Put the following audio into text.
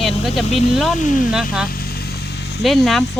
แอ่นก็จะบินล่อนนะคะ เล่นน้ำฝ